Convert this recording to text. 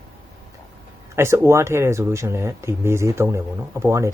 အဲစအိုကထည့်တယ်ဆိုလို့ရှိရင်လည်းဒီမေဆေးသုံးတယ်ပေါ့နော်အပေါ်ကနေ။